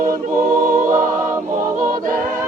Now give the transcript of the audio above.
Була молоденька.